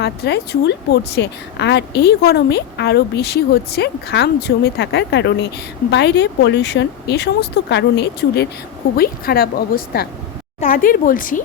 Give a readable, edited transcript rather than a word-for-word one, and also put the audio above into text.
মাত্রায় চুল পড়ছে, আর এই গরমে আরও বেশি হচ্ছে ঘাম জমে থাকার কারণে, বাইরে পলিউশন, এ সমস্ত কারণে চুলের খুবই খারাপ অবস্থা। তাদের বলছি,